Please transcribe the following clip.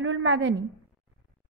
المعدني.